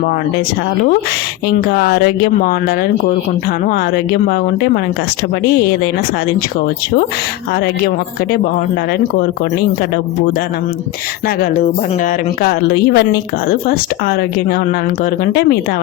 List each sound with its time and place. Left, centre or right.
1.5 s speech: left
12.4 s speech: left